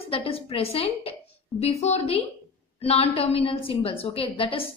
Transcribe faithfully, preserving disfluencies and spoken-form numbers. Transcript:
That is present before the non-terminal symbols. Okay, that is.